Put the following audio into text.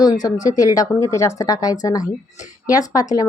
2 चमचे तेल टाकून घेते, जास्त टाकायचं नाही. याच पातेल्यामध्ये.